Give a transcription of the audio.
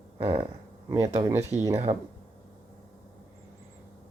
เมตรต่อวินาทีนะครับ